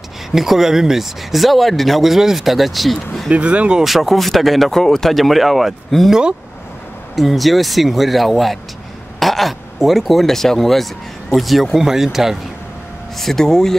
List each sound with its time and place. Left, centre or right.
0.3 s speech: centre
3.3 s speech: right
3.8 s speech: centre
7.2 s speech: centre
13.2 s speech: centre